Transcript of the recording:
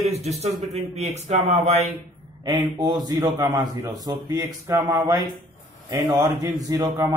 Here is distance between Px comma y and O 0 comma 0. So Px comma y and origin 0 comma.